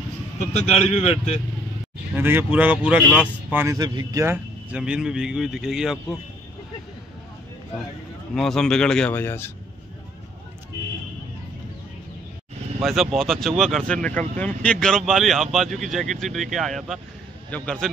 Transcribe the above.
तब तक गाड़ी में बैठते। ये देखिए पूरा का पूरा ग्लास पानी से भीग गया है, ज़मीन भी भीगी हुई दिखेगी आपको। तो मौसम बिगड़ गया भाई आज। भाई साहब बहुत अच्छा हुआ घर से निकलते हैं, ये गर्म वाली हाफ बाजू की जैकेट से लेके आया था। जब घर से।